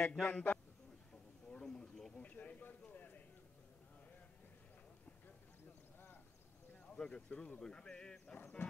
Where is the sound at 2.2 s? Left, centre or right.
Left.